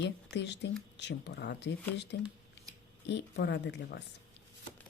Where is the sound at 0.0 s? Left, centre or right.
Left.